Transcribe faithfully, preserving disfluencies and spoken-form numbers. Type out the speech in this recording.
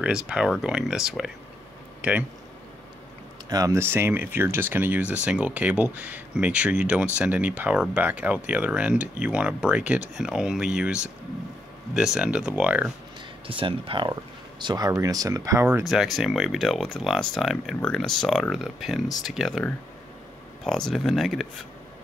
Is power going this way. Okay. Um, the same if you're just gonna use a single cable, make sure you don't send any power back out the other end. You wanna break it and only use this end of the wire to send the power. So how are we gonna send the power? Exact same way we dealt with it last time, and we're gonna solder the pins together, positive and negative.